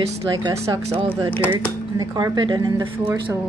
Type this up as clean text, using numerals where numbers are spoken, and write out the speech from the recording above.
Just like sucks all the dirt in the carpet and in the floor, so